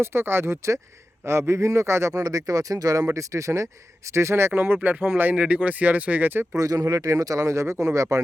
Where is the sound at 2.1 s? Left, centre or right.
Right.